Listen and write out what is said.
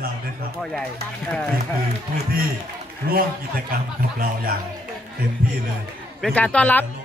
เราด้วยครับ พ่อใหญ่ นี่คือผู้ที่ร่วมกิจกรรมกับเราอย่างเต็มที่เลย เป็นการต้อนรับ